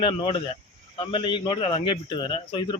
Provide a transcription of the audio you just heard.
ನಾನು ನೋಡಿದೆ. ಆಮೇಲೆ ಈಗ ನೋಡಿದ್ರೆ ಅದು ಹಂಗೆ ಬಿಟ್ಟಿದ್ದಾರೆ. ಸೊ ಇದ್ರ.